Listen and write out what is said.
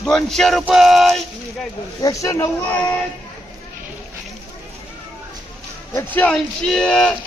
200 रुपये, 190, 180.